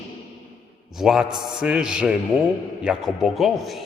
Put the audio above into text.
Władcy Rzymu jako bogowi.